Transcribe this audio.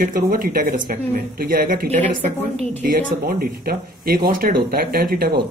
करूंगा थीटा के रेस्पेक्ट में, तो ये आएगा थीटा के रेस्पेक्ट में dx upon d theta. A constant होता है, tan theta का।